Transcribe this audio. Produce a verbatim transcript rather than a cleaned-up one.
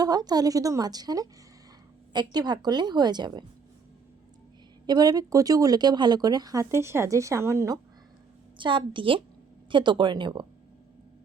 হয় তাহলে শুধু মাঝখানে একটি ভাগ করলেই হয়ে যাবে। এবার আমি কচুগুলোকে ভালো করে হাতের সাহায্যে সামান্য চাপ দিয়ে থেতো করে নেব।